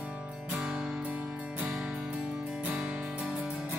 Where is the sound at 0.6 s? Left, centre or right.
Centre.